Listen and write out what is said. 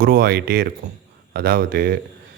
Grow ஆகிட்டே இருக்கும். அதாவது.